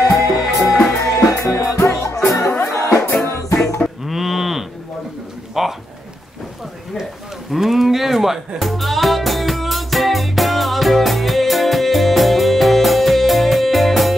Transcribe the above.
うん。あ、すんげえうまい。